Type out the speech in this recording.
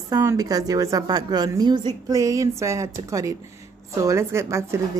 Sound because there was a background music playing, so I had to cut it. So let's get back to the video.